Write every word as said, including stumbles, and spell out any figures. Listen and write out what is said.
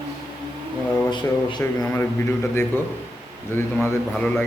তোমরা অবশ্যই অবশ্যই আমার ভিডিওটা দেখো, যদি তোমাদের ভালো লাগে।